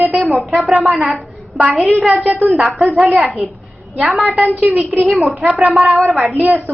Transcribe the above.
विक्रेते मोठ्या प्रमाणात बाहेरील राज्यातून दाखल झाले आहेत. या माठांची विक्रीही मोठ्या प्रमाणावर वाढली असून.